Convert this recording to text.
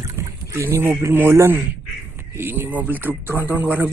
Ini mobil molen. Ini mobil truk tronton warna